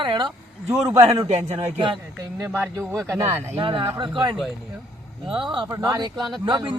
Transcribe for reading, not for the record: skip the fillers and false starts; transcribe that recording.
હેડો. જોર ઉભા ટેન્શન હોય કે. તો એમને માર જેવું હોય કદાચ. ના ના, ના ના, આપણે કોઈ નહીં. હા, આપણે મારે એકલાને જ નો.